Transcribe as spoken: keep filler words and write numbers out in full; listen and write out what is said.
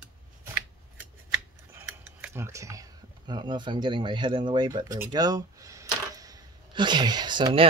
Okay, I don't know if I'm getting my head in the way, but there we go. Okay, so now.